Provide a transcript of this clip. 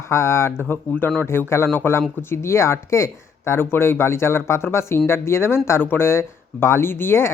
উল্টানো ঢেউ খেলানো খোলামকুচি দিয়ে আটকে তার উপরে ওই বালিচালার পাথর বা সিন্ডার দিয়ে দেবেন। তার উপরে বালি দিয়ে।